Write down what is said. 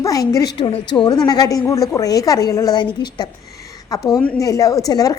ഭയങ്കര ഇഷ്ടമാണ്. ചോറ് തിന്നണേക്കാട്ടിയും കൂടുതൽ കുറേ കറികളുള്ളതാണ് എനിക്കിഷ്ടം. അപ്പം ചിലവർക്ക്.